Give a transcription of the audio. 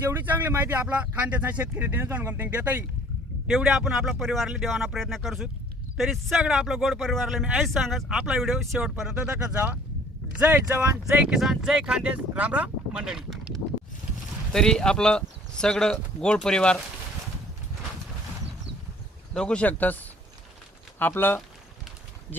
जेवढी चांगली माहिती आपला खांद्याचा शेतकरी देणे जाणून देता येईल, तेवढे आपण आपला परिवाराला देवाना प्रयत्न करसू. तरी सगळं आपलं गोड परिवाराला मी ऐच सांगस, आपला व्हिडिओ शेवटपर्यंत दाखत जावा. जय जवान, जय किसान, जय खानदेश. राम राम मंडळी. तरी आपलं सगळं गोड परिवार बघू शकतस आपलं.